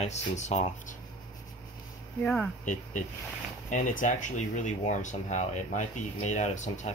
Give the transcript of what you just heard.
Nice and soft. Yeah. And it's actually really warm somehow. It might be made out of some type